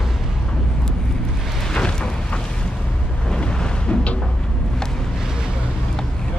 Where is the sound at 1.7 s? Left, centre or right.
Centre.